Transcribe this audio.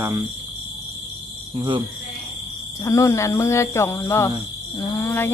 าม เพิ่ม ถนนอันมือละจ่องหั่นบ่ เรา